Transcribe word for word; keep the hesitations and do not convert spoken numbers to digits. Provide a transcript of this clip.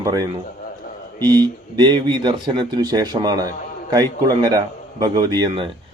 പറയുന്നു. ഈ ദേവീ ദർശനത്തിനു ശേഷമാണ് കൈക്കുളങ്ങര ഭഗവതിയെന്ന്.